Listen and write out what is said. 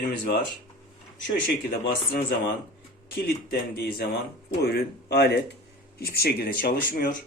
Var. Şöyle şekilde bastığın zaman, kilitlendiği zaman bu ürün, alet hiçbir şekilde çalışmıyor.